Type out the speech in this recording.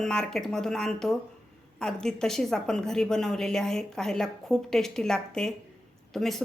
मार्केटमधून आणतो अगदी तशीच आपण घरी बनवलेली आहे. खायला खूप टेस्टी लागते. तुम्ही.